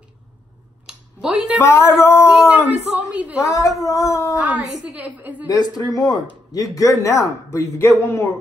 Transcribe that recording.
Boy, you never. Five wrongs. You never told me this. 5 wrongs. All right, it's okay. There's 3 more. You're good now, but if you get one more.